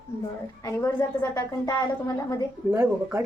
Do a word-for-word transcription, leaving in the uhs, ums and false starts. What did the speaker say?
बर, आणि वर जाता जाता कंटाळा आला तुम्हाला मध्ये? नाही बाबा, काय.